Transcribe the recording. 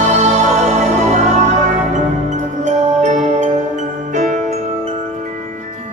You are the glow.